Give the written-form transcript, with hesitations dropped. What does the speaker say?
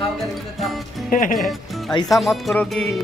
ऐसा मत करो कि।